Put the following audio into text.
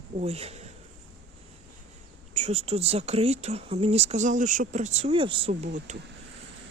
Ой, щось тут закрито. А мені сказали, що працює в суботу.